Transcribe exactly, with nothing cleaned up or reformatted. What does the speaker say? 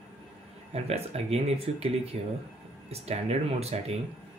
And friends, again if you click here standard mode setting.